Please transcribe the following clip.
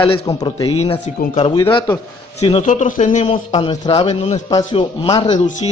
Con proteínas y con carbohidratos. Si nosotros tenemos a nuestra ave en un espacio más reducido,